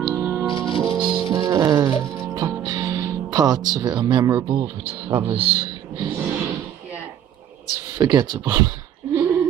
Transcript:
Parts of it are memorable, but others, it's forgettable.